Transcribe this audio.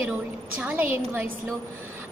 Old, చాలా young వయసులో.